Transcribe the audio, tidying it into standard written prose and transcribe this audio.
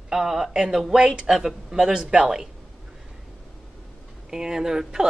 And the weight of a mother's belly. And the pillow.